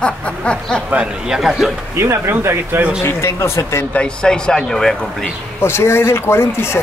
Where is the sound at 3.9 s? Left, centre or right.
Centre.